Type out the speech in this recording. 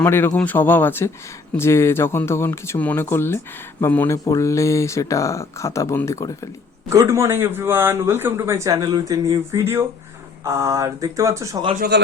আমার এরকম স্বভাব আছে যে যখন তখন কিছু মনে করলে বা মনে পড়লে সেটা খাতাবন্দি করে ফেলি। Good morning everyone, welcome to my channel with a new video. আর দেখতে পাচ্ছ সকাল সকাল।